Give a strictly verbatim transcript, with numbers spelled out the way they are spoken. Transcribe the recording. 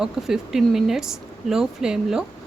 ఒక fifteen minutes లో ఫ్లేమ్లో.